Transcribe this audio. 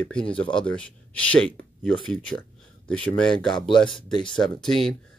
Opinions of others shape your future. This your man, God bless, day 17.